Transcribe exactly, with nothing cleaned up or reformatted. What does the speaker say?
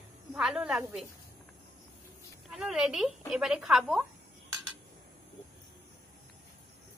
ভালো লাগবে। রেডি, এবারে খাবো।